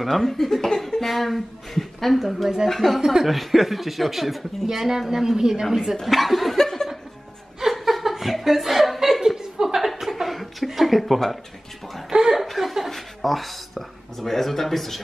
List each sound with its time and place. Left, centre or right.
0.0 s speech: centre
3.0 s a woman's voice: centre
3.3 s a woman's voice: centre
6.0 s speech: centre
6.6 s laughter: centre
7.6 s chuckle: centre
12.1 s chuckle: centre
12.4 s chuckle: centre